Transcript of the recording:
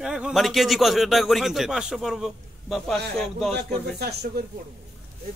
মানে কেজি কত টাকা করে কিনছেন? 500 পড়বো বা 510 পড়বে। 400 করে পড়বো।